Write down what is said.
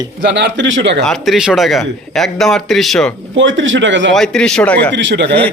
যান 3800 টাকা। 3800 টাকা, একদম 3800। 3500 টাকা যান। 3500 টাকা। 3500 টাকা।